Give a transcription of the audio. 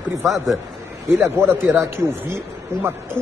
Privada, ele agora terá que ouvir uma